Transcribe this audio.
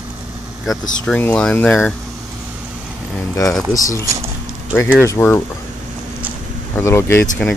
Got the string line there, and this is right here is where our little gate's gonna